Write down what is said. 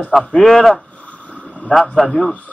Sexta-feira, graças a Deus.